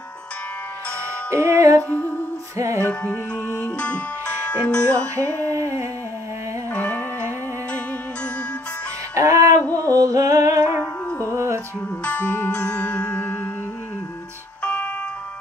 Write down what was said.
If you take me in your hands, I will learn what you teach.